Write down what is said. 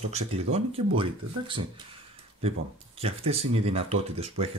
Το ξεκλειδώνει και μπορείτε, εντάξει. Λοιπόν, και αυτές είναι οι δυνατότητες που έχετε.